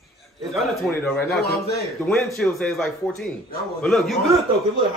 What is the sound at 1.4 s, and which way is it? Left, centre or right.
Speech, left.